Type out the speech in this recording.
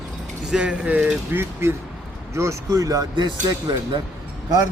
Bize büyük bir coşkuyla destek verdiler.